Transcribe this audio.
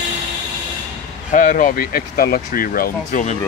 Här har vi äkta luxury realm, tro mig bror.